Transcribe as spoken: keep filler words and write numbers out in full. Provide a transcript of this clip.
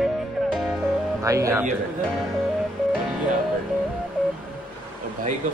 भाई यहाँ पे और ये आप बैठे और भाई का।